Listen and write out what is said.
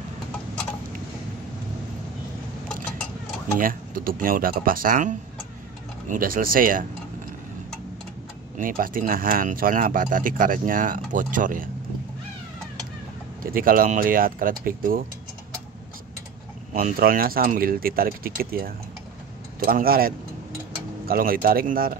Ini ya, tutupnya udah kepasang. Ini udah selesai ya. Ini pasti nahan, soalnya apa? Tadi karetnya bocor ya. Jadi kalau melihat karet big tuh kontrolnya sambil ditarik sedikit ya. Itu kan karet. Kalau nggak ditarik ntar.